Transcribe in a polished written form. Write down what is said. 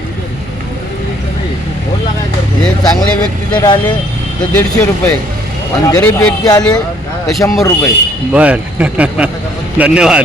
हे चांगले व्यक्ती जर आले तर 150 रुपये आणि गरीब व्यक्ती आले तर 100 रुपये. बर, धन्यवाद.